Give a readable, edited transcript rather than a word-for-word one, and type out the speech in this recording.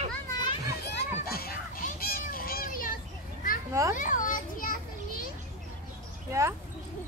Wat? Ja?